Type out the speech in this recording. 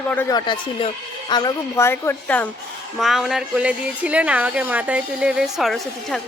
বড় জটা ছিল, আমরা খুব ভয় করতাম। মা ওনার কোলে দিয়েছিলেন, আমাকে মাথায় তুলে বেশ সরস্বতী ঠাকুর।